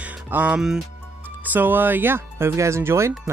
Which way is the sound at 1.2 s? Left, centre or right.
Right.